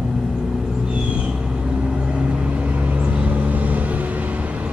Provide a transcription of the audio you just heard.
(no speech)